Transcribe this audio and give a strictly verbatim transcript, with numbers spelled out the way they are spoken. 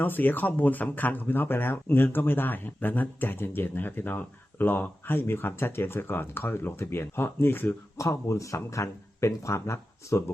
น้องเสียข้อมูลสำคัญของพี่น้องไปแล้ว เงินก็ไม่ได้ฮะดังนั้นใจเย็นๆนะครับพี่น้องรอให้มีความชัดเจนซะก่อนค่อยลงทะเบียน เพราะนี่คือข้อมูลสำคัญเป็นความลับส่วนบุค